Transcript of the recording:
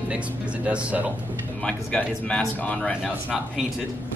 Mix because it does settle. Micah's got his mask on right now. It's not painted.